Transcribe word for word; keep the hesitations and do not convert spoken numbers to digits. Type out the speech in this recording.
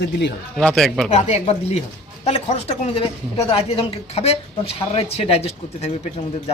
দিলেই হবে। রাতে একবার করে। রাতে একবার দিলেই হবে, তাহলে খরচটা কমে যাবে। এটা তো রাতে যখন খাবে তখন সারা রাত সে ডাইজেস্ট করতে থাকবে পেটের মধ্যে।